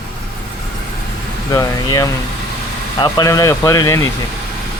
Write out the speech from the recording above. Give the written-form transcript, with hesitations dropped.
તો એમ આપણને એમ લાગે ફોર વ્હીલ એની છે.